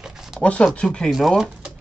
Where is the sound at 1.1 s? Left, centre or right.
Centre.